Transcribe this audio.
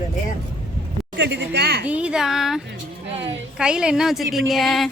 கீதா, கையில என்ன வச்சிருக்கீங்க?